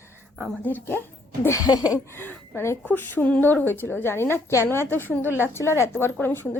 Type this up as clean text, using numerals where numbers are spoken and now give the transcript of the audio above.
আমাদেরকে দেয়। মানে খুব সুন্দর হয়েছিল, জানি না কেন এত সুন্দর লাগছিল। আর এতবার করে আমি সুন্দর।